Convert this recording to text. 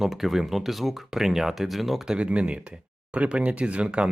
Кнопки "Вимкнути звук", "Прийняти дзвінок" та "Відмінити". При прийнятті дзвінка.